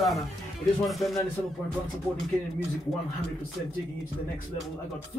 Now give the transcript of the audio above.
Sana. It is 1FM 97.1, supporting Kenyan music 100%, taking it to the next level. I got.